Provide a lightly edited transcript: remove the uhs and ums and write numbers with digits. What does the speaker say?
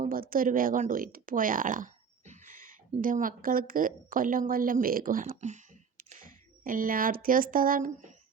10 ഒരു ബാഗ് കൊണ്ട് പോയ ആളാണ്. എന്റെ മക്കൾക്ക് കൊല്ലം കൊല്ലം ബാഗ് വേണം. എല്ലായിടത്തെയും അവസ്ഥ അതാണ്.